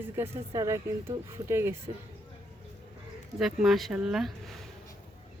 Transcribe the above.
গাছের চারা কিন্তু ফুটে গেছে, যাক মাশাল্লাহ।